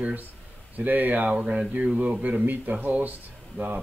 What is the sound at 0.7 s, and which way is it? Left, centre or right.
Speech, right.